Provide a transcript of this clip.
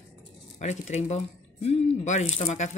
Olha que trem bom. Bora a gente tomar café.